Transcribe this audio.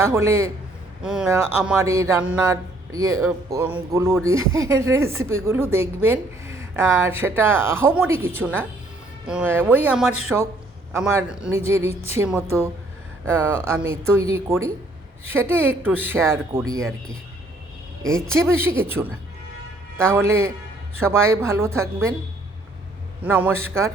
তাহলে আমার এই রান্নার ইয়েগুলো, রেসিপিগুলো দেখবেন। আর সেটা আহামরি কিছু না, ওই আমার শখ, আমার নিজের ইচ্ছে মতো আমি তৈরি করি, সেটাই একটু শেয়ার করি আর কি, এর চেয়ে বেশি কিছু না। তাহলে সবাই ভালো থাকবেন, নমস্কার।